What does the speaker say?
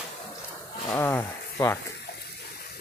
Ah, fuck.